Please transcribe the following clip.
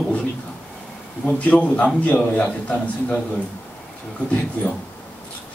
모르니까 이건 기록으로 남겨야겠다는 생각을 제가 그때 했고요.